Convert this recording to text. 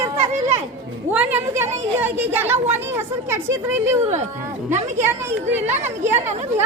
ಇರ್ತಾರಿಲ್ಲ. ಓಣಿ ಅನ್ನೋದೇನು ಈಗೆಲ್ಲ ಓಣಿ ಹೆಸರು ಕೆಡ್ಸಿದ್ರು ಇಲ್ಲಿ ಇವ್ರು. ನಮಗೇನು ಇದು ಇಲ್ಲ, ನಮ್ಗೇನು ಅನ್ನೋದು.